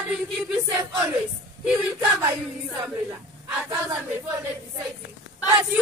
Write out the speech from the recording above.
Will keep you safe always. He will cover you in his umbrella. A thousand may fall dead beside you, but you.